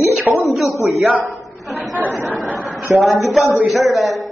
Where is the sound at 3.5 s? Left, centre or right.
Centre.